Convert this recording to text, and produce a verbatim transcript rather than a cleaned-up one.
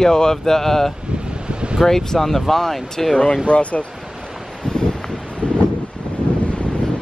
Of the uh, grapes on the vine too. Growing process.